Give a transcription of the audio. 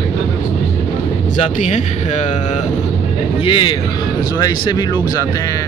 जाती हैं। ये जो है इससे भी लोग जाते हैं।